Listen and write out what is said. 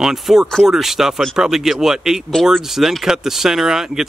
On 4/4 stuff, I'd probably get, what, 8 boards, then cut the center out and get